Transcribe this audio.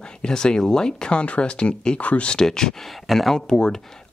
It has a light contrasting ecru stitch and outboard